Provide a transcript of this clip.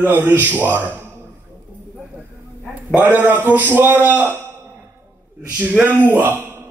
Rishwara. Baada rakoshwara, rishipvenuwa.